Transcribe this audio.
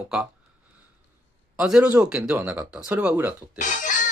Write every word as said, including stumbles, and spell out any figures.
か。あ、ゼロ条件ではなかった。それは裏取ってる。